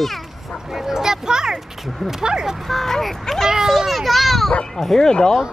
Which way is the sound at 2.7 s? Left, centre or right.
Centre.